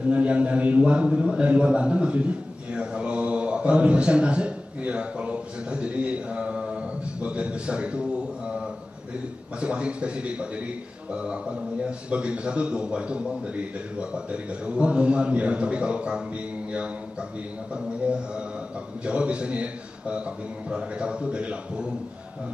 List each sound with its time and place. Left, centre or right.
0.0 s a man's voice: right
18.0 s a man's voice: centre